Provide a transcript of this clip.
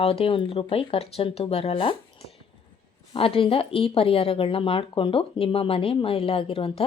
ಯಾವುದೇ ಒಂದು ರೂಪಾಯಿ ಖರ್ಚಂತೂ ಬರೋಲ್ಲ. ಆದ್ದರಿಂದ ಈ ಪರಿಹಾರಗಳನ್ನ ಮಾಡಿಕೊಂಡು ನಿಮ್ಮ ಮನೆ ಮೇಲಾಗಿರುವಂಥ.